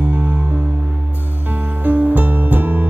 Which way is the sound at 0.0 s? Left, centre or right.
Right.